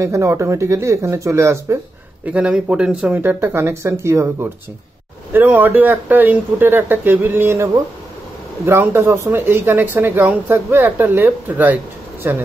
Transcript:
এখানে অটোমেটিক্যালি এখানে চলে আসবে। এখানে আমি পোটেনশিওমিটারটা কানেকশন কিভাবে করছি, এরকম অডিও একটা ইনপুটের একটা কেবিল নিয়ে নেব। গ্রাউন্ডটা সবসময় এই কানেকশানে গ্রাউন্ড থাকবে, একটা left right channel.